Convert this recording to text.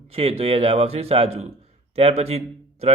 છે. તો એ જવાબ આવશે સાચું. ત્યાર પછી 3.